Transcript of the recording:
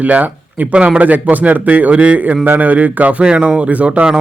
ഇല്ല. ഇപ്പം നമ്മുടെ ചെക്ക് പോസ്റ്റിന്റെ അടുത്ത് ഒരു എന്താണ് ഒരു കഫേയാണോ റിസോർട്ടാണോ.